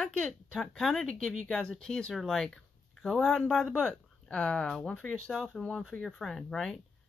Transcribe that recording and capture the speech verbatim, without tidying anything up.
I get kind of to give you guys a teaser, like, go out and buy the book. Uh, one for yourself and one for your friend, right?